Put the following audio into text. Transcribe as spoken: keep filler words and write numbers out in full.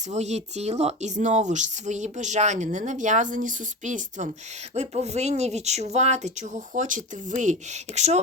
Своє тіло і знову ж свої бажання, не нав'язані суспільством. Ви повинні відчувати, чого хочете ви. Якщо